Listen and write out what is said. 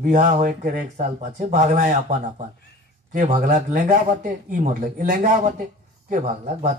बिहा होए के एक साल पाछे भागना है अपन अपन के भगलाक लेंगा बाटे ई मतलब लेंगा बाटे के भागलाक।